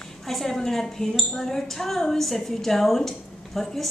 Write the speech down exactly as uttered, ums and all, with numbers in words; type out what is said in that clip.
I said, we're gonna have peanut butter toes if you don't put your